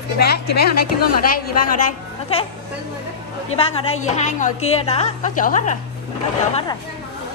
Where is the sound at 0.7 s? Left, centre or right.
Left.